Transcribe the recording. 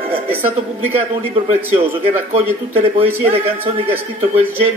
È stato pubblicato un libro prezioso che raccoglie tutte le poesie e le canzoni che ha scritto quel genio.